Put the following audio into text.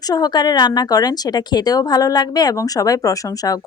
সহকারে রান্না করেন সেটা খেতেও ভালো লাগবে এবং সবাই প্রশংসাও।